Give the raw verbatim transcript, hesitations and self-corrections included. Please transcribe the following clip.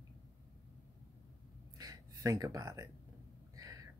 Think about it.